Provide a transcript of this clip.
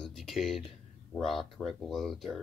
The decayed rock right below the dirt.